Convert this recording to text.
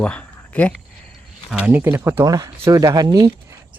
Okey. Ha, ni kena potong lah. So dahan ni.